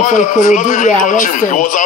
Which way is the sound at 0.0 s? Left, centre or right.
Left.